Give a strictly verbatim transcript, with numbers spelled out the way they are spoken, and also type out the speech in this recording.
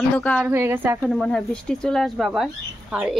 অন্ধকার হয়ে গেছে, এখন মনে হয় বৃষ্টি চলে আসবে আবার। আর।